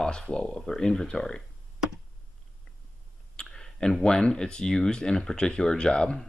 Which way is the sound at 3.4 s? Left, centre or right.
Centre.